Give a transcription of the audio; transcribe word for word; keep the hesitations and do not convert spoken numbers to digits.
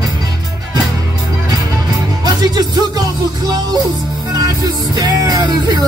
Well, she just took off her clothes, and I just stared at her.